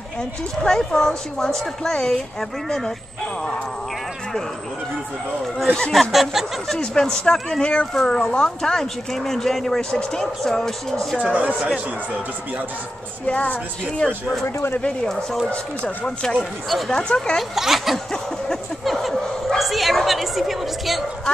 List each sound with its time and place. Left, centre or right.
0.7 s speech: centre
5.8 s speech: centre
7.9 s speech: centre
8.2 s speech: left
11.2 s speech: right
13.3 s speech: left
15.5 s speech: left
16.3 s speech: centre
16.9 s speech: centre
17.4 s speech: centre
18.9 s dog: centre